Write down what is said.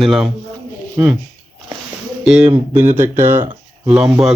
নিলাম। এ বিন্দুতে একটা লম্ব।